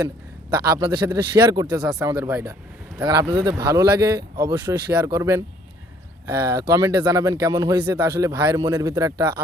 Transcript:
তা আপনাদের সাথে এটা শেয়ার করতে চাচ্ছে আমাদের ভাইটা। তাহলে আপনাদের যদি ভালো লাগে অবশ্যই শেয়ার করবেন, কমেন্টে জানাবেন কেমন হয়েছে। তা আসলে ভাইয়ের মনের ভিতরে একটা।